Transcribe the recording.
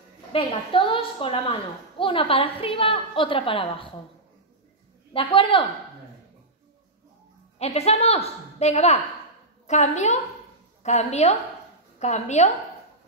Venga, todos con la mano. Una para arriba, otra para abajo. ¿De acuerdo? ¿Empezamos? Venga, va. Cambio, cambio, cambio.